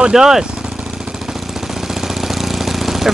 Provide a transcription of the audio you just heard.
It does.